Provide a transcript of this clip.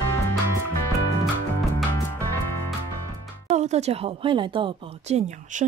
Hello，大家好，欢迎来到保健养生。